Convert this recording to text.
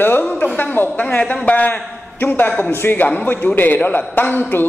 Lớn trong tháng 1, tháng 2, tháng 3, chúng ta cùng suy gẫm với chủ đề đó là tăng trưởng.